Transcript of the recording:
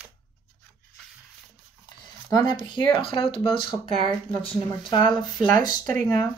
Dan heb ik hier een grote boodschapkaart. Dat is nummer 12, fluisteringen.